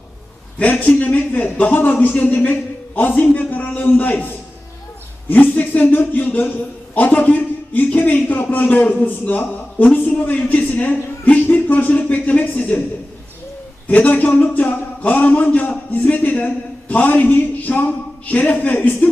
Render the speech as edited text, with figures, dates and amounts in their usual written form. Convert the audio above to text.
Perçinlemek ve daha da güçlendirmek azim ve kararlılığındayız. 184 yıldır Atatürk ilke ve inkılapları doğrultusunda ulusuna ve ülkesine hiçbir karşılık beklemeksizin fedakarlıkça, kahramanca hizmet eden tarihi şan, şeref ve üstün.